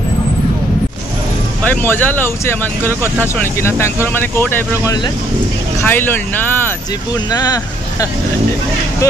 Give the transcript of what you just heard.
ଭାଇ, ମଜା ଲାଗୁଛି ଏମାନଙ୍କର କଥା ଶୁଣିକିନା। ତାଙ୍କର ମାନେ କୋଉ ଟାଇପ୍ର କହିଲେ, ଖାଇଲଣି ନା, ଯିବୁ ନା। ତ।